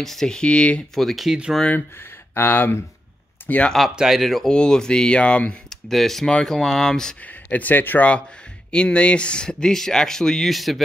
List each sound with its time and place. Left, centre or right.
0.0 s speech: centre
0.4 s speech: left
0.9 s speech: centre
2.3 s speech: left
3.4 s speech: left
3.9 s speech: centre
4.2 s speech: centre
4.5 s speech: centre
5.7 s speech: centre
7.4 s speech: left
8.7 s speech: left; by 10.8 s centre